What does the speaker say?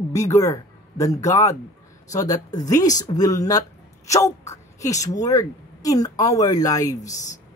Bigger than God, so that this will not choke His word in our lives.